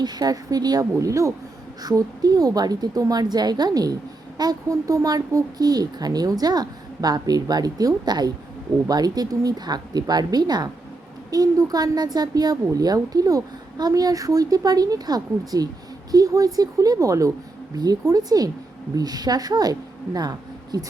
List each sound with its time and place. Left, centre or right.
0.0 s speech: right
0.9 s speech: right
1.8 s speech: right
4.7 s speech: right
17.7 s speech: right
20.1 s a sound: right